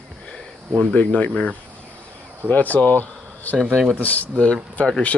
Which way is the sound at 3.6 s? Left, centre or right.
Centre.